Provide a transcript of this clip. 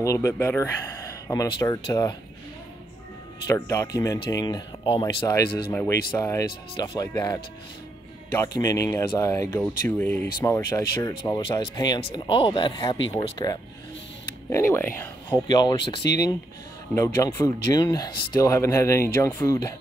A little bit better. I'm gonna start documenting all my sizes, my waist size, stuff like that. Documenting as I go to a smaller size shirt, smaller size pants, and all that happy horse crap. Anyway, hope y'all are succeeding. No junk food June. Still haven't had any junk food.